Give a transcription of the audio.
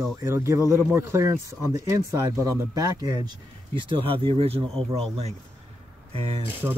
So it'll give a little more clearance on the inside, but on the back edge, you still have the original overall length. And so